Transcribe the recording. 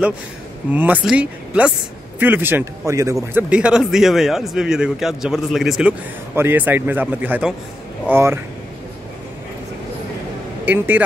मतलब मसली plus fuel efficient. और ये देखो भाई साहब DRLs दिए हुए यार इसमें भी, ये देखो क्या जबरदस्त लग रही है इसके लुक। और ये साइड में से आप मैं दिखाता हूँ। और इंटीरियर।